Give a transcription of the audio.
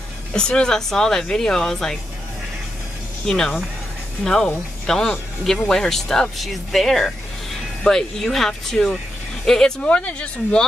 As soon as I saw that video, I was like, you know, no, don't give away her stuff. She's there. But you have to, it's more than just one.